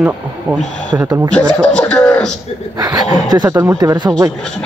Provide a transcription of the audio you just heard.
No, oh, se saltó el multiverso. Se saltó el multiverso, güey.